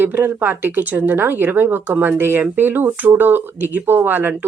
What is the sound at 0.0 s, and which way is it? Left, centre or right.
Speech, right.